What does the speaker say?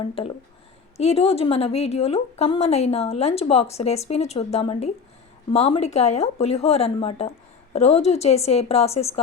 వంటలు. ఈరోజు మన వీడియోలో కమ్మనైన లంచ్ బాక్స్ రెసిపీని చూద్దామండి. మామిడికాయ పులిహోర అన్నమాట. రోజు చేసే ప్రాసెస్.